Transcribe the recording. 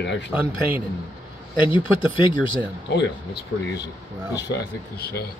Actually. Unpainted. And you put the figures in. Oh yeah, that's pretty easy. Wow. This, I think is.